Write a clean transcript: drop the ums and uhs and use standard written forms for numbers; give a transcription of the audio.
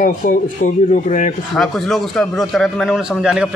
उसको भी रोक रहे हैं कुछ। हाँ, कुछ लोग उसका विरोध कर रहे हैं, तो मैंने उन्हें समझाने का।